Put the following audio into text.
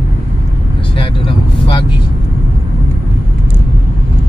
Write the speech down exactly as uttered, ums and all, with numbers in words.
Masyado ng foggy.